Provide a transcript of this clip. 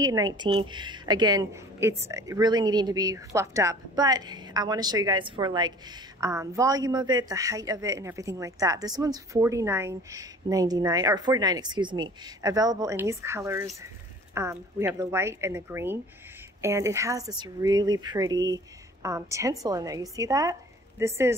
19. Again, it's really needing to be fluffed up, but I want to show you guys for like volume of it, the height of it, and everything like that. This one's $49.99, or 49, excuse me. Available in these colors. We have the white and the green, and it has this really pretty tinsel in there. You see that? This is